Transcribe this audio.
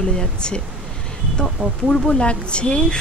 যাচ্ছে। তো অপূর্ব লাগছে।